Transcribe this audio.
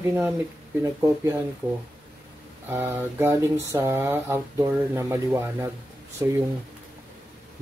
Ginamit, pinagkopyahan ko, galing sa outdoor na maliwanag. So yung